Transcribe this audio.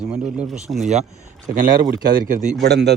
Cement വലിയൊരു പ്രശ്നമൊന്നുമില്ല. Second layer പിടിക്കാതിരിക്കരുത്. ഇവിടെ എന്താ?